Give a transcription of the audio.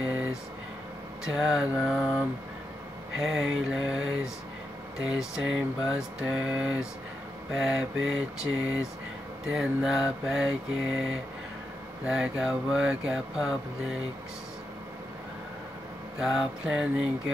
Tell them haters, they same busters, bad bitches, then I bag it like I work at Publix. Got plenty.